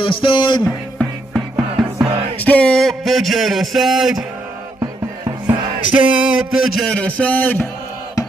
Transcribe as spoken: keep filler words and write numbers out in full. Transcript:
Palestine. Stop the genocide. Stop the genocide.